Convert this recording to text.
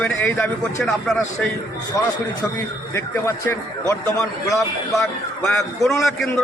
এই দাবি করছেন। আপনারা সেই সরাসরি ছবি দেখতে পাচ্ছেন বর্ধমান গোলাপবাগ গণনা কেন্দ্র।